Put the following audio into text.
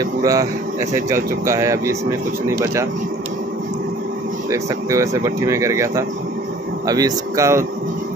पूरा ऐसे जल चुका है, अभी इसमें कुछ नहीं बचा। देख सकते हो ऐसे भट्टी में गिर गया था। अभी इसका।